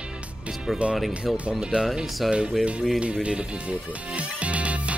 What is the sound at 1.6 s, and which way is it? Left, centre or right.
Speech, right.